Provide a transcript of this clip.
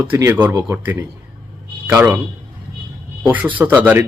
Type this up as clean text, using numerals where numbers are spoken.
নিয়ে গর্ব করতে নেই, কারণ অসুস্থতা দারিদ্র্য।